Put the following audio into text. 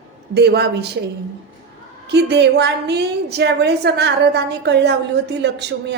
देवाविषयी की देवांनी ज्यावेळेस नारदांनी कळ लावली होती लक्ष्मी.